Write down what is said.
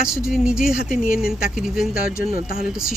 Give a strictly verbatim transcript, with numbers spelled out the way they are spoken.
যদি নিজেই হাতে নিয়ে নেন তাকে রিভেঞ্জ দেওয়ার জন্য, তাহলে তো।